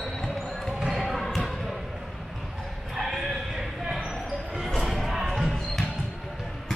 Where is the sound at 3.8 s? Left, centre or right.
Centre.